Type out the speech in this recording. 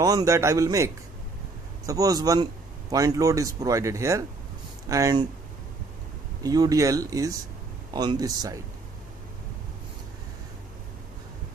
On that I will make. Suppose one point load is provided here and UDL is on this side.